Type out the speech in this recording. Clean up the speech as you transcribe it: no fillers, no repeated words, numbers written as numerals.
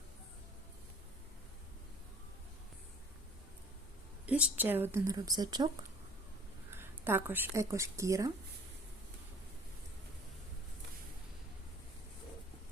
І ще один рюкзачок, також екошкіра.